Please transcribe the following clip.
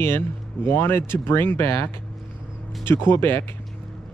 Wanted to bring back to Quebec.